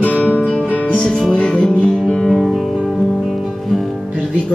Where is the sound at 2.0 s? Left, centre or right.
Centre.